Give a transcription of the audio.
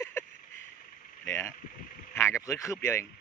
เนี่ยฮะ ห่างจากพื้นคืบเดียวเอง